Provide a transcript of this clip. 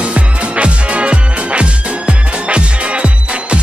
(no speech)